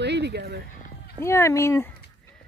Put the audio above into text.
Lay together. Yeah, I mean,